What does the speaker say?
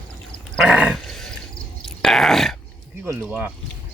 কি করলো বা?